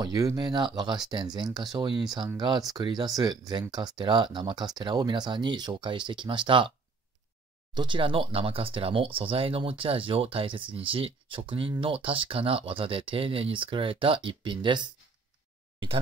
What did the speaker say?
有名な和菓子店禅花松陰さんが作り出す全カステラ、生カステラを皆さんに紹介してきました。どちらの生カステラも素材の持ち味を大切にし、職人の確かな技で丁寧に作られた一品です。見た